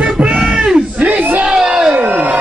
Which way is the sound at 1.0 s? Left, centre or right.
Right.